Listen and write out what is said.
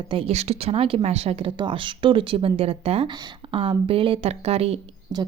ಎಷ್ಟು ಚೆನ್ನಾಗಿ ಮ್ಯಾಶ್ ಆಗಿರುತ್ತೋ ಅಷ್ಟು ರುಚಿ ಬಂದಿರುತ್ತೆ. ಬೇಳೆ ತರಕಾರಿ.